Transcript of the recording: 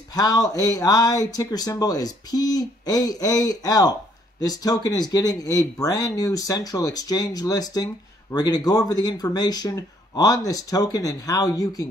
PAAL AI, ticker symbol is PAAL. This token is getting a brand new central exchange listing. We're going to go over the information on this token and how you can